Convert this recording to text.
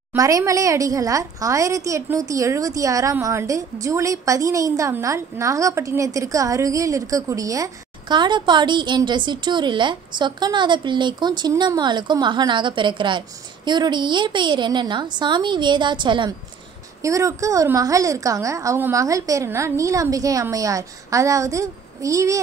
மறைமலை அடிகளார் 1876ஆம் ஆண்டு ஜூலை 15ஆம் நாள் நாகப்பட்டினத்திற்கு அருகில் இருக்கக்கூடிய காடப்பாடி என்ற சிற்றூரில் சொக்கநாத பிள்ளைக்கும் சின்னம்மாளுக்கும் மகனாக பிறக்கிறார். இவருடைய இயற்பெயர் என்னன்னா சாமி வேதாச்சலம். இவருக்கு ஒரு மகள் இருக்காங்க. அவங்க மகள் பேர் என்ன நீலாம்பிகை அம்மையார். அதாவது ஈவே.